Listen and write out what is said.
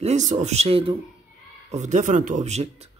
Length of shadow of different object.